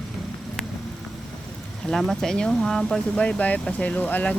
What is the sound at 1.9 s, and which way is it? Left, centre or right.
Speech, centre.